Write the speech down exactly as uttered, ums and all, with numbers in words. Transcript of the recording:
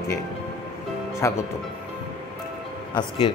স্বাগত। আজকের।